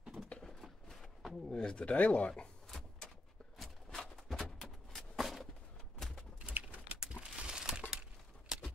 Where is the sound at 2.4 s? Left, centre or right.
Centre.